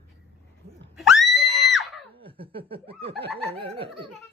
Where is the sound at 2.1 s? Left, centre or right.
Right.